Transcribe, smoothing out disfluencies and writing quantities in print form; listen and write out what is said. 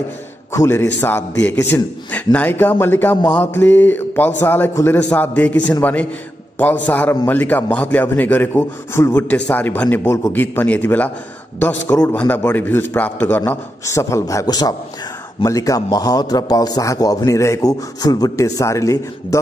खुलेर साथ दिएकी छिन्। नायिका मल्लिका महतले पल शाहलाई खुलेर साथ दिएकी छिन् भने पल शाह र मल्लिका महतले अभिनय गरेको फुलबुट्टे सारी भन्ने बोलको गीत पनि यति बेला 10 करोड भन्दा बढी भ्युज प्राप्त गर्न सफल भएको छ। मल्लिका महत र पल शाहको अभिनय रहेको फुलबुट्टे सारीले।